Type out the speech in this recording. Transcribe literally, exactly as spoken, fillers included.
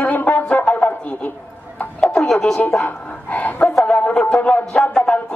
Il rimborso ai partiti. E tu gli dici, questo avevamo detto no già da tanti.